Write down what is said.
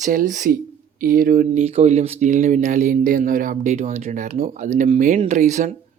Chelsea ഈ ഒരു നീക്കോ Williams ഡീലിന് പിന്നാലെയുണ്ട് എന്നൊരു അപ്ഡേറ്റ് വന്നിട്ടുണ്ടായിരുന്നു. അതിന്റെ മെയിൻ റീസൺ